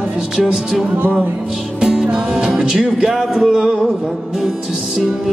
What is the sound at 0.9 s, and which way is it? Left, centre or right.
Music, right.